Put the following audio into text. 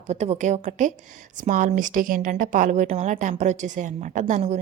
కాకపోతే ఒకే ఒకటి small mistake ఏంటంటే పాలు పోయటం వల్ల టెంపర్ వచ్చేసాయి అనమాట. దాని గురించి.